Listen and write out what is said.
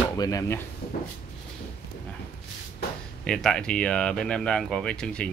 Hộ bên em nhé. Hiện tại thì bên em đang có cái chương trình.